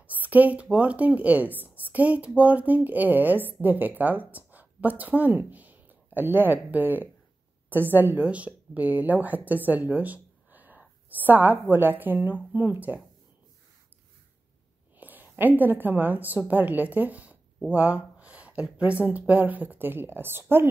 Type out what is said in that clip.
Skateboarding is difficult but fun. اللعب بتزلج، بلوحة تزلج، صعب ولكنه ممتع. عندنا كمان superlative وال present perfect.